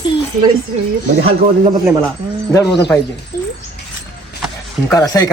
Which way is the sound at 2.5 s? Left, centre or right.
Centre.